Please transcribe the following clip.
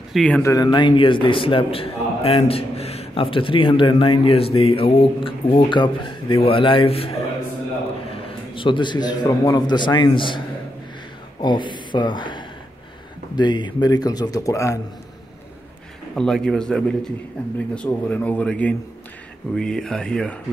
309 years they slept, and after 309 years they woke up, they were alive. So this is from one of the signs of the miracles of the Quran. Allah give us the ability and bring us over and over again. We are here.